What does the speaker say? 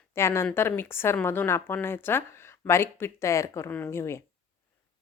त्यानंतर मिक्सरमधून आपण याचं बारीक पीठ तयार करून घेऊया.